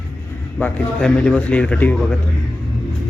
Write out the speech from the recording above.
बाकीची फॅमिली बसली इकडे TV बघत.